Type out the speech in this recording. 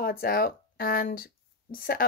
Cards out and set up.